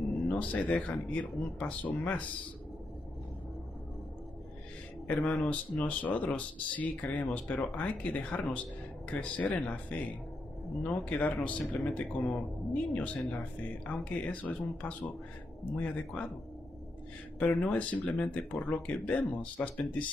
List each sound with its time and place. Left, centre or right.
0.3 s speech: centre
5.0 s speech: centre
17.4 s speech: centre